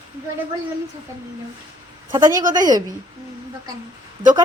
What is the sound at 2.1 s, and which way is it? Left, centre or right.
Speech, centre.